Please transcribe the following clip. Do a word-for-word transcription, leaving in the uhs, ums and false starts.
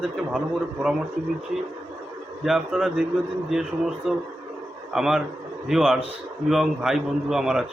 ভালো করে পরামর্শ দিচ্ছি যে আপনারা দীর্ঘদিন যে সমস্ত আমার ভিউয়ার্স, ইয়ং ভাই বন্ধু আমার আছে।